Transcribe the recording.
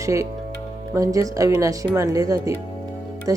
म्हणजेच अविनाशी मानले जाते.